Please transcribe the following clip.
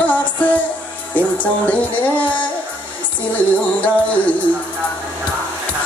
ากเสเป็นจังได้แน่ สิลืมได้